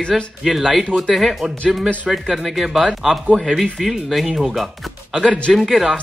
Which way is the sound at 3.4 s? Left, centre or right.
Centre.